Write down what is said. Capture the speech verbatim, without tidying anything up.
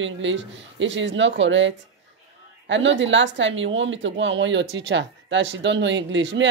English. If she's not correct, I know the last time you want me to go and warn your teacher that she don't know English. Me.